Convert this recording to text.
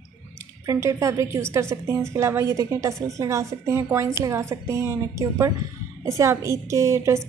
Printed fabric use कर सकते हैं। इसके अलावा ये देखें टसल्स लगा सकते हैं, कॉइन्स लगा सकते हैं नेक के ऊपर। इसे आप ईद के ड्रेस।